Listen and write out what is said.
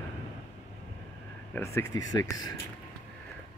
Got a 66.